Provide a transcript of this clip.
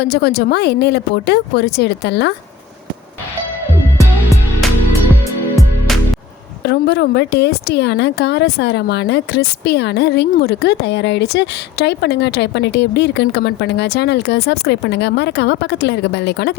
கொஞ்சம் கொஞ்சமாக எண்ணெயில் போட்டு பொரித்து எடுத்துடலாம். ரொம்ப ரொம்ப டேஸ்டியான காரசாரமான கிறிஸ்பியான ரிங் முறுக்கு தயாராகிடுச்சு. ட்ரை பண்ணுங்கள். ட்ரை பண்ணிவிட்டு எப்படி இருக்குன்னு கமெண்ட் பண்ணுங்கள். சேனலுக்கு சப்ஸ்கிரைப் பண்ணுங்கள். மறக்காமல் பக்கத்தில் இருக்க பெல் ஐக்கானை.